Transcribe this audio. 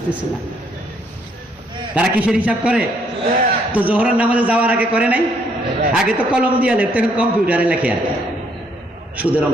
না। তারা কিসের হিসাব করে? তো জোহরের নামাজে যাওয়ার আগে করে নাই? আগে তো কলম দিয়ে লেখতো, এখন কম্পিউটারে লেখে আর কি। সুদের।